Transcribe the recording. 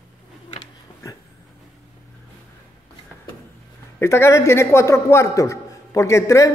Esta casa tiene 4 cuartos, porque 3